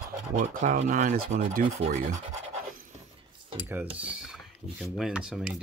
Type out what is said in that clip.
what Cloud9 is going to do for you, because you can win so many